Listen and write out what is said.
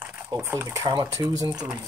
Hopefully the comma 2s and 3s.